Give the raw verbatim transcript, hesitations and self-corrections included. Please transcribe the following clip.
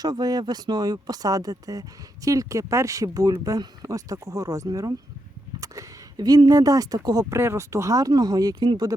Якщо ви весною посадите тільки перші бульби ось такого розміру, він не дасть такого приросту гарного, як він буде.